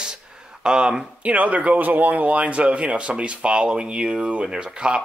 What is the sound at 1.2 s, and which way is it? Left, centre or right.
Speech, right.